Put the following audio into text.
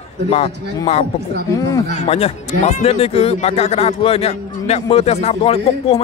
បាទមកមិញមកស្នៀតនេះគឺបាទកក្កដាធ្វើឲ្យអ្នកមើលទស្សនាផ្ទាល់បុកពោះ។